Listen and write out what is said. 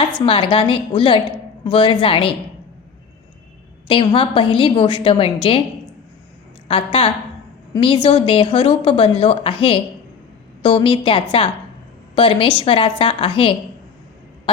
त्याच मार्गाने उलट वर जाणे. तेव्हा पहिली गोष्ट म्हणजे आता मी जो देहरूप बनलो आहे तो मी त्याचा, परमेश्वराचा आहे.